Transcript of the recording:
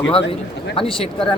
व्हावे आणि शेतकऱ्यांना.